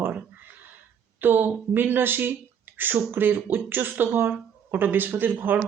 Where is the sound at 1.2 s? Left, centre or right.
Right.